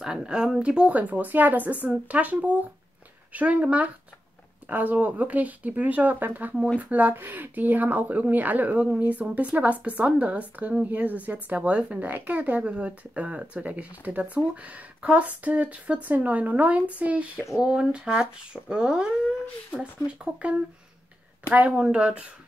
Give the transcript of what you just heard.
An. Die Buchinfos. Ja, das ist ein Taschenbuch. Schön gemacht. Also wirklich, die Bücher beim Drachenmond Verlag, die haben auch irgendwie alle irgendwie so ein bisschen was Besonderes drin. Hier ist es jetzt der Wolf in der Ecke, der gehört zu der Geschichte dazu. Kostet 14,99 und hat, lasst mich gucken, 300.